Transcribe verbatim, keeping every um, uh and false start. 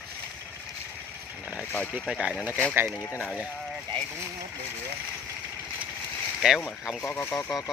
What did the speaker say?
Để coi chiếc máy cày này nó kéo cây này như thế nào nha. Chạy cũng ít. Kéo mà không có có có có.